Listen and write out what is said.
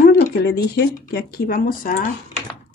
Lo que le dije, que aquí vamos a